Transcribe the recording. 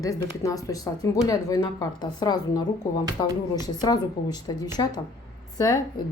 Десь до 15 числа. Тим більше двойна карта. Сразу на руку вам ставлю гроші. Сразу получите, дівчата. Це.